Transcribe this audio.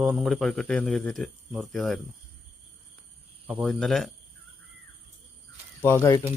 ഒന്നും കൂടി പഴുക്കട്ടെ എന്ന് കരുതിയിട്ട് നിർത്തിയതായിരുന്നു. അപ്പോൾ ഇന്നലെ പാകമായിട്ടുണ്ട്.